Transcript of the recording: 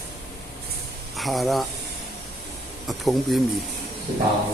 အာဟာရ မဖုံးပေးမီ။ ဆုတောင်း။